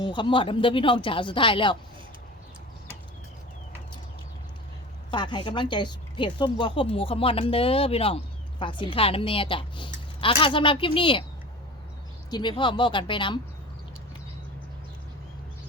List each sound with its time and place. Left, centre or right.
0.0 s a woman's voice: centre
5.1 s a woman's voice: centre
12.3 s a woman's voice: centre